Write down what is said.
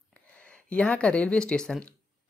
यहाँ का railway station.